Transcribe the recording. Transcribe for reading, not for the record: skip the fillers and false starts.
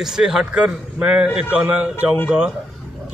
इससे हटकर मैं एक कहना चाहूँगा।